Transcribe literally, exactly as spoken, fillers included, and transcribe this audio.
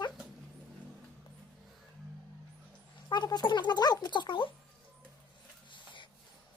Water పోసుకుంటే మధ్య మధ్యలో డిప్ చేసుకోవాలి.